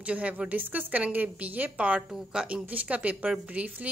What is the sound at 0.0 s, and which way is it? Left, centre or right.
A woman's voice, right.